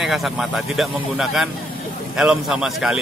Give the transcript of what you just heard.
Kasat mata, tidak menggunakan helm sama sekali.